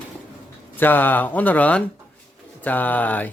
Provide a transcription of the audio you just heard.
자, 오늘은 자,